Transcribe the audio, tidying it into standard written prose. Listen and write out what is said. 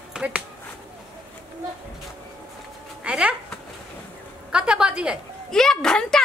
बैठ। अरे कते बजी है? 1 घंटा।